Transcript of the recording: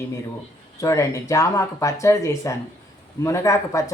మీరు చూడండి, జామాకు పచ్చడి చేశాను, మునగాకు పచ్చడి.